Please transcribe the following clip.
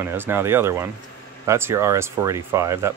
Is now the other one. That's your RS-485. That